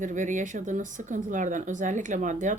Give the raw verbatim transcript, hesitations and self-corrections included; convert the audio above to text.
Beri yaşadığınız sıkıntılardan, özellikle maddiyat.